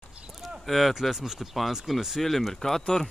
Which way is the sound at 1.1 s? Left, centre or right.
Centre.